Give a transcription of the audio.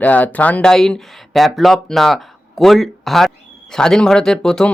থর্নডাইন, Pavlov না কোল্ডহার্ট? স্বাধীন ভারতের প্রথম